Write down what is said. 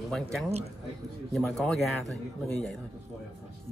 Vang trắng nhưng mà có ga thôi, nó như vậy thôi.